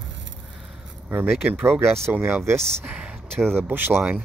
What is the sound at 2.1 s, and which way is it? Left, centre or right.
Speech, right.